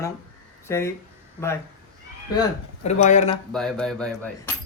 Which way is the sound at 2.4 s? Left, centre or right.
Centre.